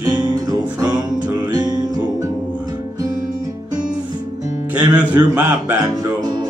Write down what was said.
From Toledo came in through my back door.